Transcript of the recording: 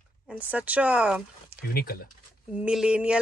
And such a unique color. Millennial.